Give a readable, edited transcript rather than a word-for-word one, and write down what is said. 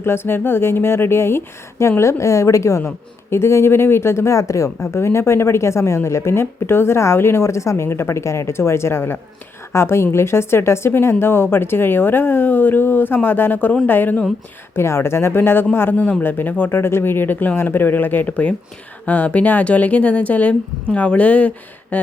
ക്ലാസ്സിനായിരുന്നു. അത് കഴിഞ്ഞ് പിന്നെ റെഡിയായി ഞങ്ങൾ ഇവിടേക്ക് വന്നു. ഇത് കഴിഞ്ഞ് പിന്നെ വീട്ടിലെത്തുമ്പോൾ രാത്രിയാവും. അപ്പോൾ പിന്നെ പഠിക്കാൻ സമയമൊന്നുമില്ല. പിന്നെ പിറ്റേ ദിവസം രാവിലെയാണ് കുറച്ച് സമയം കിട്ടുക പഠിക്കാനായിട്ട്, ചൊവ്വാഴ്ച രാവിലെ. അപ്പോൾ ഇംഗ്ലീഷ് ടെസ്റ്റ് പിന്നെ എന്താ പഠിച്ച് കഴിയുക ഓരോ ഒരു സമാധാനക്കുറവുണ്ടായിരുന്നു. പിന്നെ അവിടെ ചെന്നപ്പോൾ പിന്നെ അതൊക്കെ മറന്നു നമ്മൾ. പിന്നെ ഫോട്ടോ എടുക്കലും വീഡിയോ എടുക്കലും അങ്ങനെ പരിപാടികളൊക്കെ ആയിട്ട് പോയി. പിന്നെ ആജോലയ്ക്ക് എന്താണെന്ന് വെച്ചാൽ അവൾ.